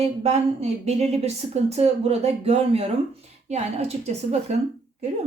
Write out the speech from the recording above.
Ben belirli bir sıkıntı burada görmüyorum. Yani açıkçası bakın, görüyor